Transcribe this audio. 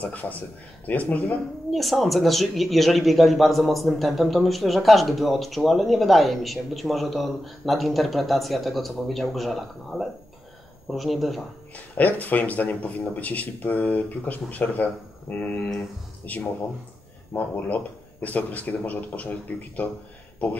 Zakwasy. To jest możliwe? Nie sądzę. Znaczy, jeżeli biegali bardzo mocnym tempem, to myślę, że każdy by odczuł, ale nie wydaje mi się. Być może to nadinterpretacja tego, co powiedział Grzelak, no ale różnie bywa. A jak twoim zdaniem powinno być, jeśli piłkarz ma przerwę zimową, ma urlop, jest to okres, kiedy może odpocząć od piłki, to